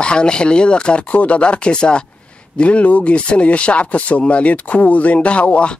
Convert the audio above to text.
Waxaana xilliyada qaarkood aad arkaysaa dilal loo geysanayo shacabka Soomaaliyeed kuwooda indhaha u ah.